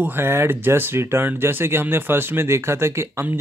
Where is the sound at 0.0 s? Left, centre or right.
Right.